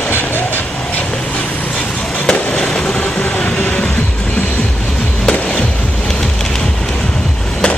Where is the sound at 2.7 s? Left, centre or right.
Left.